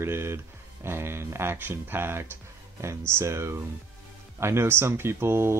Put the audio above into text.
And action-packed, and so I know some people